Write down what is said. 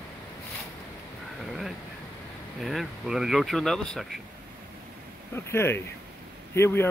All right, and we're going to go to another section. Okay, here we are.